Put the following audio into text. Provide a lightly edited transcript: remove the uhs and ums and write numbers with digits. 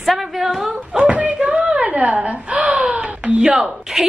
Somerville. Oh my god. Yo,